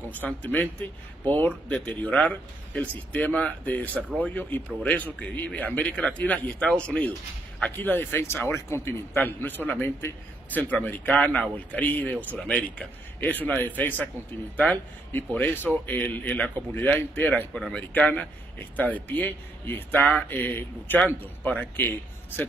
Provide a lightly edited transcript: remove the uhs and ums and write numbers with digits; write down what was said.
Constantemente por deteriorar el sistema de desarrollo y progreso que vive América Latina y Estados Unidos. Aquí la defensa ahora es continental, no es solamente centroamericana o el Caribe o Sudamérica. Es una defensa continental y por eso la comunidad entera hispanoamericana está de pie y está luchando para que se